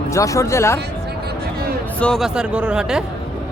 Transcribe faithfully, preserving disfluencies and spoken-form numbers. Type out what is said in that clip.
যশোর জেলার চৌগাছার গরুর হাটে।